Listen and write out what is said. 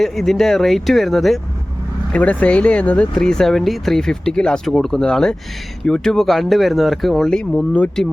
ഇതിന്റെ റേറ്റ് വരുന്നത് ഇവിടെ സെയിൽ ചെയ്യുന്നത് 370, 350-ക്ക് ലാസ്റ്റ് കൊടുക്കുന്നതാണ്. YouTube കണ്ടുവരുന്നവർക്ക് only 300.